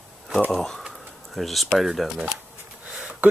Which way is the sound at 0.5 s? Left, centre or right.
Centre.